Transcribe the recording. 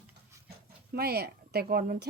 ไม่อะแต่ก่อนมัน